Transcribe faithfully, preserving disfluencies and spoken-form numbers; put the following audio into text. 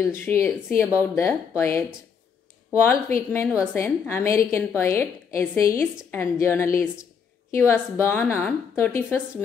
Will see about the poet. Walt Whitman was an American poet, essayist and journalist. He was born on thirty-first.